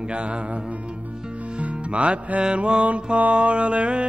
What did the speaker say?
Gown. My pen won't pour a lyric.